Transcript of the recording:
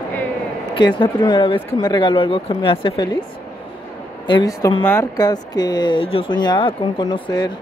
Que es la primera vez que me regaló algo que me hace feliz. He visto marcas que yo soñaba con conocer.